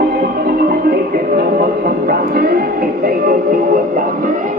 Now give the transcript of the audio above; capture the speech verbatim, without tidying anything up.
They get no more some rum if they go to a bum.